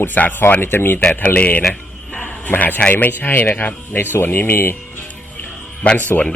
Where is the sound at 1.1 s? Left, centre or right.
Left.